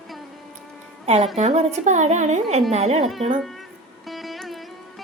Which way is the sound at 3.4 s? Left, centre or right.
Centre.